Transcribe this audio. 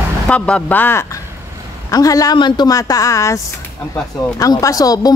Pababa. Ang halaman tumataas. Ang paso. Ang paso.